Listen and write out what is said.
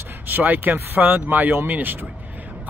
so I can fund my own ministry.